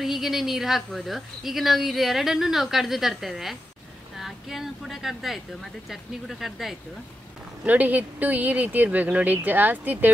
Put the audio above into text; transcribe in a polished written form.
ಹೀಗೇನೆ ನೀರು ಹಾಕ್ಬೋದು. ಈಗ ನಾವು ಇದು ಎರಡನ್ನು ನಾವು ಕಡ್ದು ತರ್ತೇವೆ. ಅಕ್ಕಿಯನ್ನು ಕೂಡ ಕಡ್ದಾಯ್ತು, ಮತ್ತೆ ಚಟ್ನಿ ಕೂಡ ಕಡ್ದಾಯ್ತು. ನೋಡಿ, ಹಿಟ್ಟು ಈ ರೀತಿ ಇರ್ಬೇಕು ನೋಡಿ, ಜಾಸ್ತಿ.